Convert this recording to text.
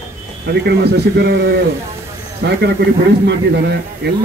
ಅದಕ್ಕೆ ನಮ್ಮ ಶಶಿಧರ್ ಅವರು ಸಹಕಾರ ಕೊಡಿ ಪ್ರೊಡ್ಯೂಸ್ ಮಾಡ್ತಿದ್ದಾರೆ ಎಲ್ಲ.